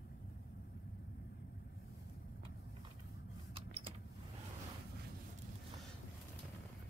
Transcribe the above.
(no speech)